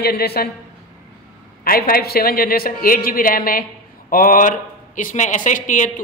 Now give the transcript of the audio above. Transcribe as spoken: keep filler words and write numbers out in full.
Generation, i five seven generation, eight G B RAM है और इसमें S S D है।